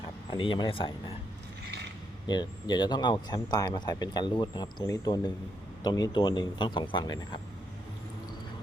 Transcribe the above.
ครับ อันนี้ยังไม่ได้ใส่นะ เดี๋ยวจะต้องเอาแคมตายมาใส่เป็นการรูดนะครับ ตรงนี้ตัวหนึ่งตรงนี้ตัวหนึ่งทั้งสองฝั่งเลยนะครับ